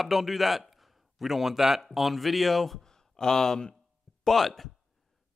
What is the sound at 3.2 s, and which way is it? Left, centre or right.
Speech, centre.